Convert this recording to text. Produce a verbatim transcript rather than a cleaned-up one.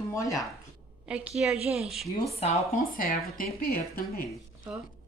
Molhado. Aqui, ó, gente. E o sal conserva o tempero também. Ó.